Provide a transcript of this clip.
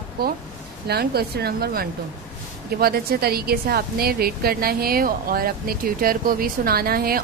आपको learn question number 1-2। ये बहुत अच्छे तरीके से आपने रीड करना है और अपने ट्यूटर को भी सुनाना है।